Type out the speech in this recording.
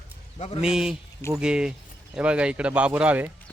मी, गुगे, हे बघा इकडं बाबूराव आहे.